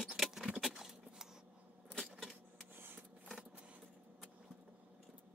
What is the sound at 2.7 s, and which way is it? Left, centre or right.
Printer, right.